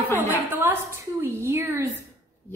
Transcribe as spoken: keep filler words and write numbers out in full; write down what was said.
Like the last two years.